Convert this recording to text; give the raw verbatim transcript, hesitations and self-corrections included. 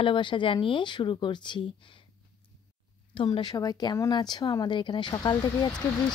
ভালোবাসা জানিয়ে শুরু করছি। তোমরা সবাই কেমন আছো? আমাদের এখানে সকাল থেকেই আজকে বৃষ্টি।